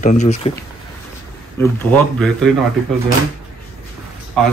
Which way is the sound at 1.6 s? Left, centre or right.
Centre.